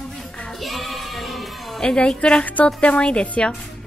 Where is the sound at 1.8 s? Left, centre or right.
Centre.